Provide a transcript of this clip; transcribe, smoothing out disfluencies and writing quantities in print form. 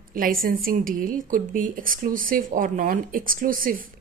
Licensing deal could be exclusive or non-exclusive.